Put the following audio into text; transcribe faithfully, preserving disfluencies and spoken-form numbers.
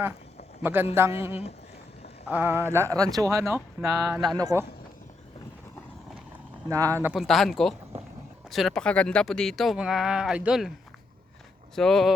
Magandang uh, rantsuhan, no, na, na ano ko, na napuntahan ko. So napakaganda po dito, mga idol. So.